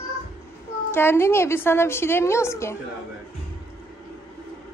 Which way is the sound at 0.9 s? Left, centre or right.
Centre.